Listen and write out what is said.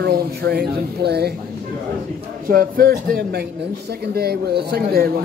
Own trains and play. So first day of maintenance, second day running.